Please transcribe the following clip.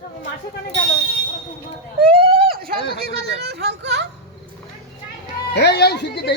মাসে কানে গেল। শঙ্খ কি করলে রে, শঙ্খ? এই এই শিগগির।